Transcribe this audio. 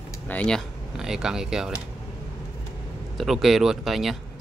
Đấy nhá. Đấy, căng cái keo này. Rất ok luôn các anh nhá.